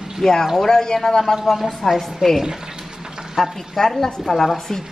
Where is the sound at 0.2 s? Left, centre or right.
Centre.